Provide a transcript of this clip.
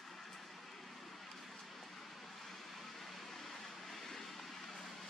(no speech)